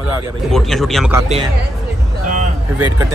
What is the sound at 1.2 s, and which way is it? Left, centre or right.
Speech, centre.